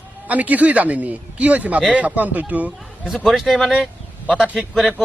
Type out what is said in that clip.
আমি কিছুই জানিনি। কি হয়েছে মাতবর সাহেব, কন তো একটু। কিছু করিস নাই মানে? কথা ঠিক করে।